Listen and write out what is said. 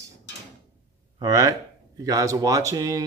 All right, you guys are watching.